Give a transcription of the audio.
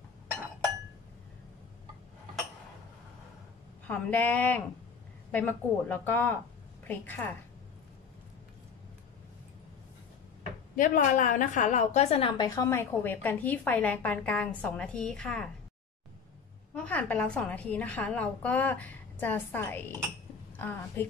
หอมแดง ใบมะกรูดแล้วก็พริกค่ะ เรียบร้อยแล้วนะคะเราก็จะนำไปเข้าไมโครเวฟกันที่ไฟแรงปานกลาง2นาทีค่ะ เมื่อผ่านไปแล้ว2นาทีนะคะเราก็จะใส่ พริก